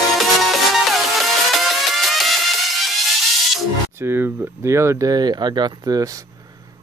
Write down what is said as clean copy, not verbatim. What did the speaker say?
The other day I got this.